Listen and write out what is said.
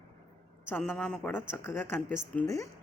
చందమామ కూడా చక్కగా కనిపిస్తుంది.